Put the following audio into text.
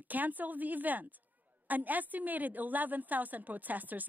Cancel the event. An estimated 11,000 protesters.